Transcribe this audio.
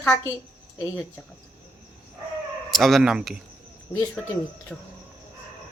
থাকি, এই হচ্ছে কথা। আপনার নাম কি? বৃহস্পতি মিত্র।